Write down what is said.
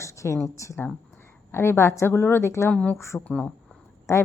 খেয়ে নিচ্ছিলাম। আর এই বাচ্চাগুলোরও দেখলাম মুখ শুকনো, তাই।